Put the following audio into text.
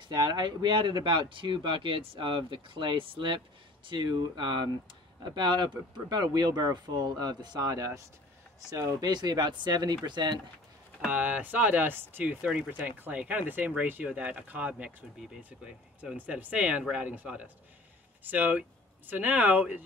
We added about 2 buckets of the clay slip to about a wheelbarrow full of the sawdust. So basically about 70% sawdust to 30% clay, kind of the same ratio that a cob mix would be basically. So instead of sand, we're adding sawdust. So now,